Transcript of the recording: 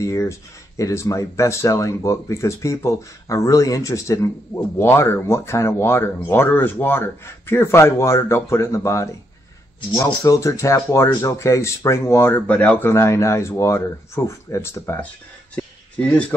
Years. It is my best-selling book because people are really interested in water and what kind of water. And water is water. Purified water, don't put it in the body. Well-filtered tap water is okay, spring water, but alkalinized water, poof, it's the best. So you just go.